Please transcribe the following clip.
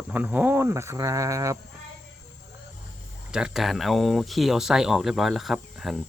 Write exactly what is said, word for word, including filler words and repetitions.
ฮ้อนๆนะครับ จัดการเอาขี้เอาไส้ออกเรียบร้อยแล้วครับ หั่น